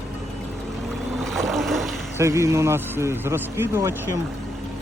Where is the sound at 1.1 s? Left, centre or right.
Centre.